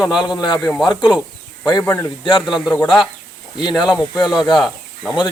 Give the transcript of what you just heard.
450 మార్కులు పైబడిన విద్యార్థులందరూ కూడా ఈ నెల 30లోగా నమోదు.